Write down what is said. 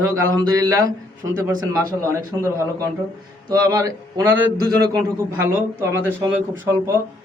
হোক, আলহামদুলিল্লাহ, শুনতে পারছেন মাশাআল্লাহ অনেক সুন্দর ভালো কণ্ঠ। তো আমার ওনাদের দুজনের কণ্ঠ খুব ভালো। তো আমাদের সময় খুব স্বল্প।